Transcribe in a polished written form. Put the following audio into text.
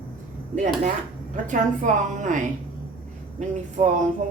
เดือดแล้วก็ช้อนฟองหน่อย มันมีฟองเพราะ